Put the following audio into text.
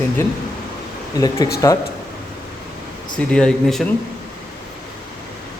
Engine, electric start, CDI ignition.